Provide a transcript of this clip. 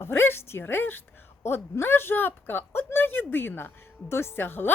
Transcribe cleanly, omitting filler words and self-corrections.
Врешті-решт, одна жабка, одна єдина, досягла.